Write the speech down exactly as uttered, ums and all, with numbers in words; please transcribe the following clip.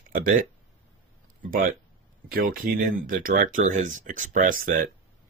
A bit, but Gil Kenan, the director, has expressed that.